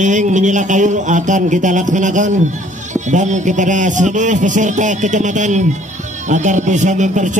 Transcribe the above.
Menyila kayu akan kita laksanakan dan kepada seluruh peserta kecamatan agar bisa mempersiapkan.